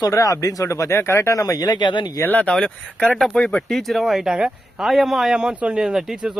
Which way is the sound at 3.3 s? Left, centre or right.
Centre.